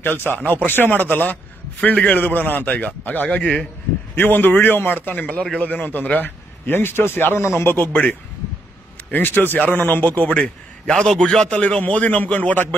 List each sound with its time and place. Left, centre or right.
0.0 s a man's voice: left
7.7 s a man's voice: left